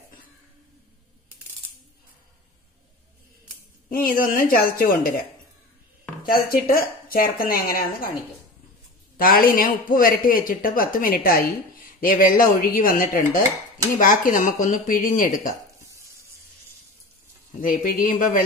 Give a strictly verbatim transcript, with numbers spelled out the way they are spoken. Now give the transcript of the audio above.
ഇനി ഇതൊന്ന് ചതച്ച് കൊണ്ടുവരാം. ചതച്ചിട്ട് ചേർക്കുന്ന എങ്ങനെയാന്ന് കാണിക്കാം. താളിനെ ഉപ്പ് പുരട്ടി വെച്ചിട്ട് പത്ത് മിനിറ്റായി. ദേ വെള്ളം ഒഴുകി വന്നിട്ടുണ്ട്. ഇനി ബാക്കി നമുക്കൊന്ന് പിഴിഞ്ഞെടുക്കാം. ദേ പിഴിയുമ്പോൾ വെള്ളം.